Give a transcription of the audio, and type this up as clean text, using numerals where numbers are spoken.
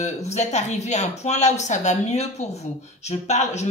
Vous êtes arrivé à un point là où ça va mieux pour vous. Je